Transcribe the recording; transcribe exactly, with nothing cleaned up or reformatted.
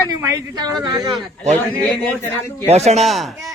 ನೀವು ಮಾಹಿತಿ ತಗೊಳ್ಳೋದು. ಪೋಷಣ.